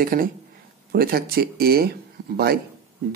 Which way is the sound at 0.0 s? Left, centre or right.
Right.